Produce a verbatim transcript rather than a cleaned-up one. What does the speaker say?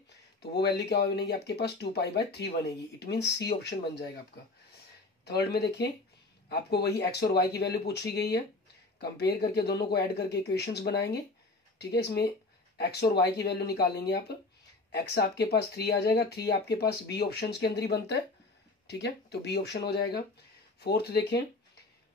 तो वो वैल्यू क्या बनेगी आपके पास? To pi by three बनेगी। It mean C option बन जाएगा आपका। थर्ड में देखिए, आपको वही एक्स और वाई की वैल्यू पूछी गई है। कंपेयर करके दोनों को ऐड करके इक्वेशंस बनाएंगे, ठीक है। इसमें एक्स और वाई की वैल्यू निकालेंगे आप। एक्स आपके पास थ्री आ जाएगा, थ्री आपके पास बी ऑप्शन के अंदर ही बनता है, ठीक है, तो बी ऑप्शन हो जाएगा। फोर्थ देखें।